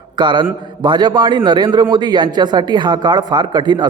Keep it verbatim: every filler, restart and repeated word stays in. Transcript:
कारण भाजपा आणि नरेंद्र मोदी यांच्यासाठी हा काळ फार कठीण.